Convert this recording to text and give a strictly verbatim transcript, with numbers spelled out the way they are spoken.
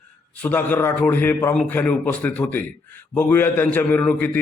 सुधाकर राठोड हे प्रामुख्याने उपस्थित होते. बघूया त्यांच्या मिरवणुकीतील.